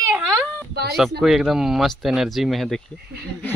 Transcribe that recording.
सबको एकदम मस्त एनर्जी में है देखिए।